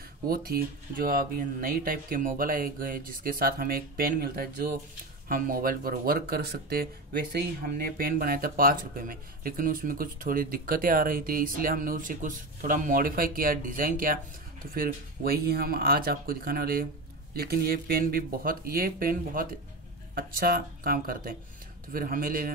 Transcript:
वो थी जो अभी नई टाइप के मोबाइल आए गए जिसके साथ हमें एक पेन मिलता है जो हम मोबाइल पर वर्क कर सकते हैं। वैसे ही हमने पेन बनाया था 5 रुपये में, लेकिन उसमें कुछ थोड़ी दिक्कतें आ रही थी, इसलिए हमने उसे कुछ थोड़ा मॉडिफाई किया, डिज़ाइन किया। तो फिर वही हम आज आपको दिखाने वाले हैं। लेकिन ये पेन बहुत अच्छा काम करता है। तो फिर हमें लेना।